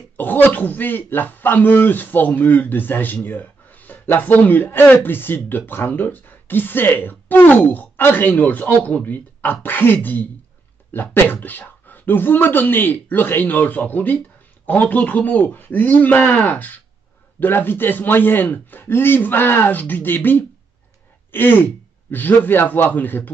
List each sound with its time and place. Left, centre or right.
0.2 s a man's voice: left